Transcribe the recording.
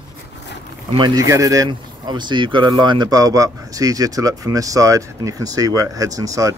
And when you get it in, obviously you've got to line the bulb up. It's easier to look from this side and you can see where it heads inside.